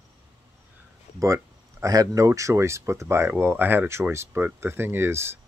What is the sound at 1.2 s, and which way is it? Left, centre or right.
Speech, right.